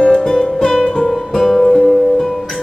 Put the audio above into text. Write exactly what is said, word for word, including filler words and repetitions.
(no speech)